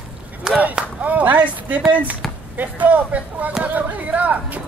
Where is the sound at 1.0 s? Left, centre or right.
Right.